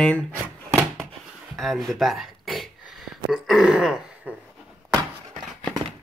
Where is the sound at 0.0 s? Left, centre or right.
Centre.